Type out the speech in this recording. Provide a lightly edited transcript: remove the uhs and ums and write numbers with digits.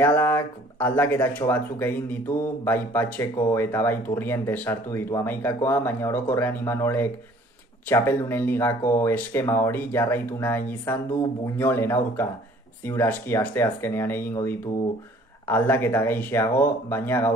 Realak aldaketatxo batzuk egin ditu, bai Pacheco eta bai Turrientes sartu ditu hamaikakoan, baina orokorrean Imanolek Txapeldunen Ligako eskema hori jarraitu nahi izan du. Buñolen aurka ziur aski asteazkenean egingo ditu aldaketa gehiago, baina gaur.